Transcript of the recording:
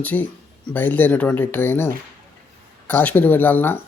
నుంచి బయలుదేరినటువంటి ట్రైన్ కాశ్మీర్ వెళ్ళాలన్నా.